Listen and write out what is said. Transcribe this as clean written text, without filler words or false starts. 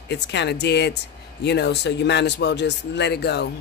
It's kind of dead, you know, so you might as well just let it go.